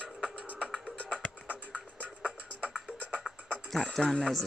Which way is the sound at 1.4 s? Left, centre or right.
Right.